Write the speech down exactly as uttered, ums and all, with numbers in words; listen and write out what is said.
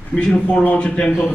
Mission four launch attempt of the